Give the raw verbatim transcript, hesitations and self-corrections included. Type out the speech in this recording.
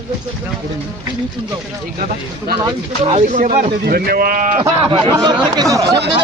धन्यवाद.